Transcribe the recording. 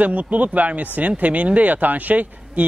Mutluluk vermesinin temelinde yatan şey.